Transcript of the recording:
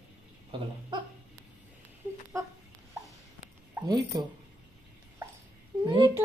पगला। मीठू। मीठू।